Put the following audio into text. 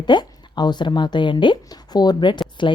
అయితే అవసరమవుతాయండి. 4 bread slice.